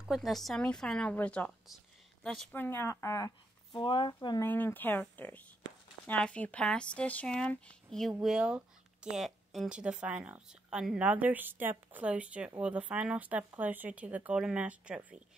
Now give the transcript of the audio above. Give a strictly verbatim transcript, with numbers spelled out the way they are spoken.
With the semifinal results, let's bring out our four remaining characters. Now, if you pass this round, you will get into the finals. Another step closer, well, the final step closer to the Golden Mask Trophy.